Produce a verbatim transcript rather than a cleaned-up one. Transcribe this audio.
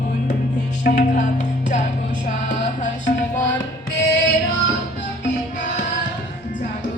শিখা, জাগো সাহসী মন্তে রক্ত টিকা, জাগো।